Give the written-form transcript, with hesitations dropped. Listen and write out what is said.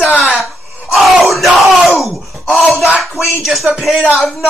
There! Oh no! Oh, that queen just appeared out of